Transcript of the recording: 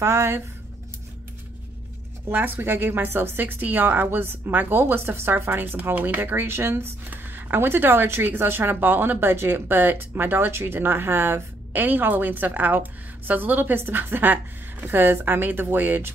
Last week I gave myself 60, y'all. My goal was to start finding some Halloween decorations. I went to Dollar Tree because I was trying to ball on a budget, but my Dollar Tree did not have any Halloween stuff out. So I was a little pissed about that because I made the voyage.